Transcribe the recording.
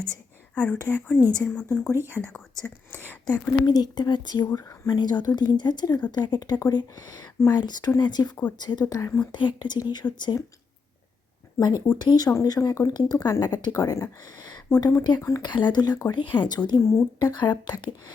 আর উঠে এখন নিজের মতন করেই খেলা করছে। তো এখন আমি দেখতে পাচ্ছি ওর মানে যত দিন যাচ্ছে না তত এক একটা করে মাইলস্টোন অ্যাচিভ করছে। তো তার মধ্যে একটা জিনিস হচ্ছে, মানে উঠেই সঙ্গে সঙ্গে এখন কিন্তু কান্নাকাটি করে না, মোটামুটি এখন খেলাধুলা করে। হ্যাঁ, যদি মুডটা খারাপ থাকে।